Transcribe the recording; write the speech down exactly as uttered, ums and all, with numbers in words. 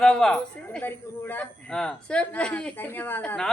అందరికి కూడా ఆ. ధన్యవాదాలు.